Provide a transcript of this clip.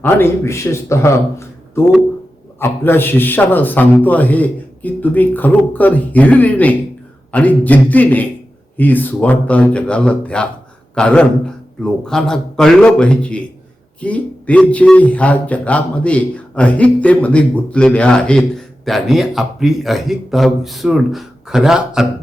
आणि विशेषतः तो आपल्या शिष्याला सांगतो आहे की तुम्ही खरोखर हिरिरीने आणि जिद्दीने ही सुवार्ता जगाला द्या, कारण लोकांना कळलं पाहिजे की ते जे ह्या जगामध्ये ऐहिकतेमध्ये गुंतलेले आहेत, त्यांनी आपली ऐहिकता विसरून खऱ्या.